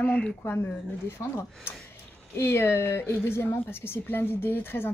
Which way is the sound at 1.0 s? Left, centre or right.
Left.